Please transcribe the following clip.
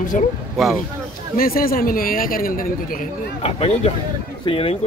Solo. Waaw. Mais 500 millions yi, yaakaar ngeen danañ ko joxe? Ah, ba ñu joxe, signé nañ ko.